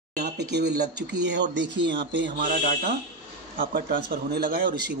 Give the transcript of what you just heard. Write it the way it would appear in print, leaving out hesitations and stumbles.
यहाँ पे केबल लग चुकी है और देखिए यहाँ पे हमारा डाटा आपका ट्रांसफ़र होने लगा है और रिसीव।